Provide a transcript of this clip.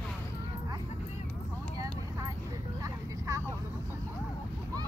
童年没啥大腿差好多。